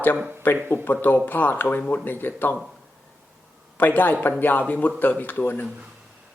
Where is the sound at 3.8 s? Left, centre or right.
Left.